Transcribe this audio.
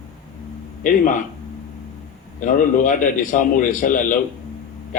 အဲ့ဒီမှာကျွန်တော်တို့လိုအပ်တဲ့တည်ဆောက်မှုတွေဆက်လက်လုပ်။